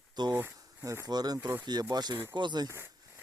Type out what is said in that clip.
То тварин трохи я бачив і козей.